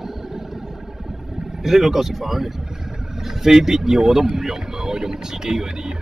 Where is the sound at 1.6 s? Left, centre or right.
Centre.